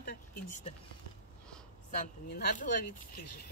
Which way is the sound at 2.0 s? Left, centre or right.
Left.